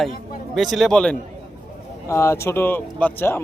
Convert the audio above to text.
বেচলে বলেন। ছোট বাচ্চা।